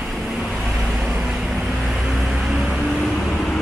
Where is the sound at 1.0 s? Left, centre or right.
Centre.